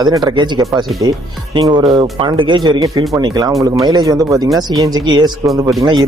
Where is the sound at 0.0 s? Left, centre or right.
Centre.